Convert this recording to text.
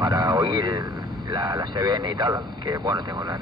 Para oír la CBN y tal, que bueno, tengo la